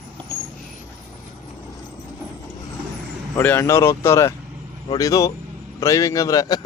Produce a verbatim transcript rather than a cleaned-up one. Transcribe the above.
ನೋಡಿ, ಅಣ್ಣವ್ರು ಹೋಗ್ತಾರೆ ನೋಡಿ. ಇದು ಡ್ರೈವಿಂಗ್ ಅಂದ್ರೆ.